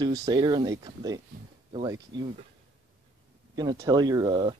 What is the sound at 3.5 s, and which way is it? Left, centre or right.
Speech, centre.